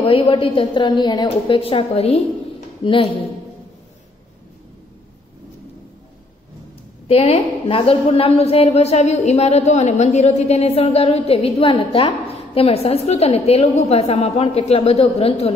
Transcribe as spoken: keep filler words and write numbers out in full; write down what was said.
વહીવટી તંત્રની એણે ઉપેક્ષા કરી નહીં. તેણે નાગલપુર નામનું શહેર વસાવ્યું. ઇમારતો અને મંદિરોથી તેને શણગાર્યું. તે વિદ્વાન હતા. તેમણે સંસ્કૃત અને તેલુગુ ભાષામાં પણ કેટલા બધો ગ્રંથો.